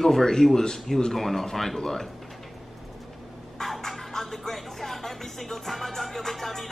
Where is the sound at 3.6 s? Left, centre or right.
Centre.